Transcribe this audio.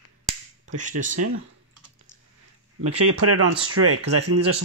Push this in. Make sure you put it on straight, because I think these are